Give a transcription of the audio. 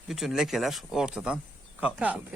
Bütün lekeler ortadan kalkmış oluyor.